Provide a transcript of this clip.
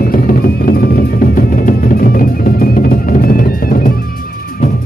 (no speech)